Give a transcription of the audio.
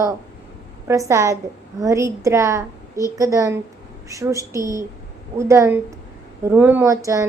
પ્રસાદ, હરિદ્રા, એકદંત, સૃષ્ટિ, ઉદંત, ઋણમોચન.